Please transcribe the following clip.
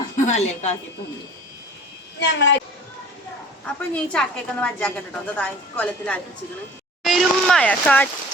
അല്ലേ കാക്കി തന്നു ഞങ്ങളെ. അപ്പൊ ഞാൻ ഈ ചക്കയൊക്കെ ഒന്ന് വജ്ജാക്കട്ടോ. അതാ കൊലത്തിലാക്കിച്ചിക്കണ്. പെരുമഴ. കാറ്റ്.